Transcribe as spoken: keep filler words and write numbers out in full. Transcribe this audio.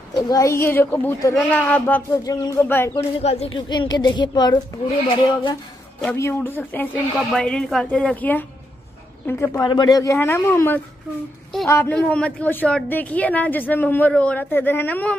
तो गाइस ये जो कबूतर है ना, अब आप सोचेंगे उनको बाहर को नहीं निकालते क्योंकि इनके देखिए पर पूरे बड़े हो गए, तो अब ये उड़ सकते हैं, इसलिए इनको आप बाहर नहीं निकालते। देखिए इनके पर बड़े हो गए हैं ना मोहम्मद। आपने मोहम्मद की वो शर्ट देखी है ना जिसमें मोहम्मद रो रहा था इधर, है ना मोहम्मद?